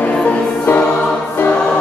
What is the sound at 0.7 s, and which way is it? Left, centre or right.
Choir, left.